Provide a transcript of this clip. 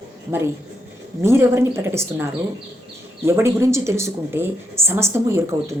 మరి మీరెవరిని ప్రకటిస్తున్నారో, ఎవడి గురించి తెలుసుకుంటే సమస్తము ఎరుకవుతుంది.